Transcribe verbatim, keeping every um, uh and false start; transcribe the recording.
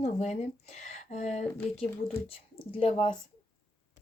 Новини, які будуть для вас.